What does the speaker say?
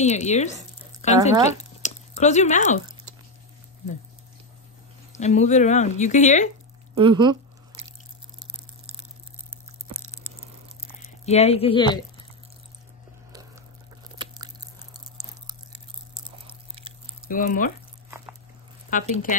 In your ears? Concentrate. Close your mouth. No. And move it around. You can hear it? Mm-hmm. Yeah, you can hear it. You want more? Popping candy.